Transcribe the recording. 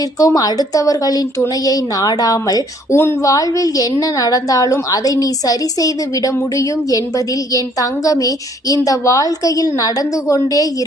அடுத்தவர்களின் துணையை நாடாமல் உன் வாழ்வில் என்ன நடந்தாலும் அதை நீ சரி செய்து விட முடியும் என்பதில் என் தங்கமே இந்த வாழ்க்கையில் நடந்து கொண்டே.